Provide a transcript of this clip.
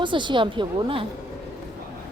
버스 시간표구나.